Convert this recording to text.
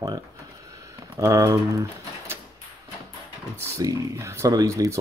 Plant. Let's see. Some of these need some